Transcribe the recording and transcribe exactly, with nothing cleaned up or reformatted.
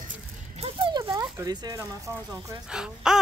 Can I your back? Cause they said on my phone's on Cresco.